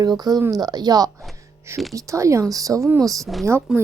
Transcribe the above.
Bakalım da ya şu İtalyan savunmasını yapmayın.